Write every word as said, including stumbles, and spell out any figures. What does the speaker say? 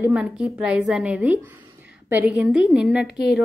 మనకి ప్రైస్ అనేది పెరిగింది. నిన్నటికి.